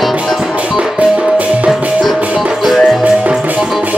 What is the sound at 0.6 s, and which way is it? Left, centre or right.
Music, right.